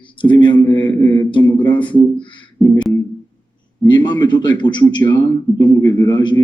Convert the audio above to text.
Wymiany tomografu. Nie mamy tutaj poczucia, i to mówię wyraźnie,